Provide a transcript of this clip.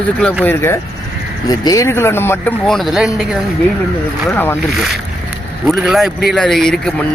இதுக்குள்ளே போயிருக்கேன். இந்த ஜெயிலுக்குள்ள மட்டும் போனதில்லை. இன்றைக்கி நான் ஜெயிலுக்குள்ள நான் வந்திருக்கேன். உள்ளுக்கெல்லாம் இப்படியெல்லாம் இருக்கு.